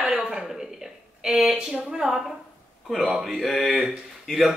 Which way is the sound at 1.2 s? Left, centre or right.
Centre.